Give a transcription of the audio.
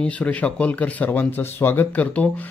मी सुरेश अकोलकर सर्वांचं स्वागत करतो.